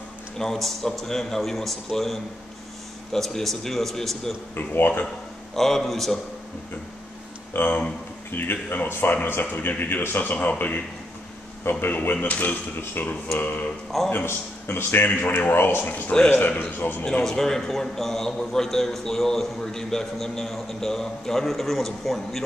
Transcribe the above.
You know, it's up to him how he wants to play, and that's what he has to do. That's what he has to do. It was Walker? I believe so. Okay. Can you get, I know it's 5 minutes after the game, can you get a sense on how big a win this is to just sort of in the standings or anywhere else, I mean, just to reestablish themselves in the You know, it's very important. We're right there with Loyola. I think we're a game back from them now, and you know, everyone's important. We